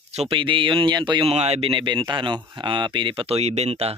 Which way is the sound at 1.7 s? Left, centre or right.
Right.